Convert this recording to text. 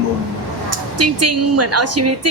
จริง ๆ เหมือนเอาชีวิตจ